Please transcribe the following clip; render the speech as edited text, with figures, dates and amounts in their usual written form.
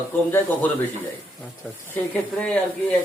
কম যায়, কখনো বেশি যায়। আচ্ছা আচ্ছা। সেই ক্ষেত্রে আর কি।